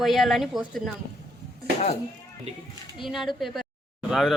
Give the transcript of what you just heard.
పోయాలని పోస్తున్నాము. Eenadu paper. Ravirala.